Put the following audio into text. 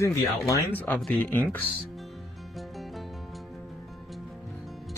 Using the outlines of the inks.